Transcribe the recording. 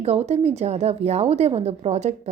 ಗೌತಮಿ ಜಾಧವ್ ಯಾವುದೇ ಒಂದು ಪ್ರಾಜೆಕ್ಟ್.